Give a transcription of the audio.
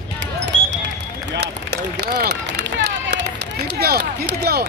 Good job. There you go. Keep it going. Keep it going.